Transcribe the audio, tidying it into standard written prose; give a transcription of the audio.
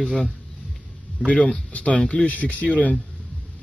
Берем, ставим ключ, фиксируем.